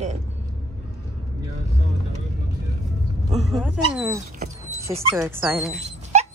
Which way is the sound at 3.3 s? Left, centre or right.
Centre.